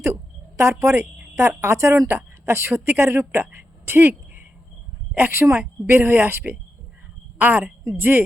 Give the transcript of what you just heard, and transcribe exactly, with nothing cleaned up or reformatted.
কিন্তু তারপরে তার আচরণটা, তার সত্যিকারের রূপটা ঠিক একসময় বের হয়ে আসবে। আর যে।